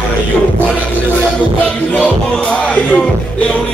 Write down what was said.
You. When I get the level, you know I'm high you. They only.